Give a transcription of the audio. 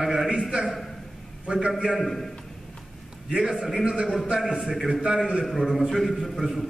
Agrarista fue cambiando. Llega Salinas de Gortari, secretario de Programación y